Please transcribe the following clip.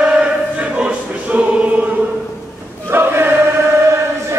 Przypuśćmy szum.